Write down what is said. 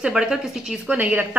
से बढ़कर किसी चीज को नहीं रखता।